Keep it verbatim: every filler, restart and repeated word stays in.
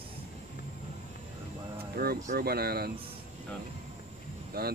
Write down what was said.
Urban Islands. Ur- Urban Islands. Done. Done.